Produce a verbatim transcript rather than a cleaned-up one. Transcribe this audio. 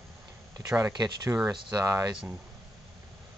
to try to catch tourists' eyes and.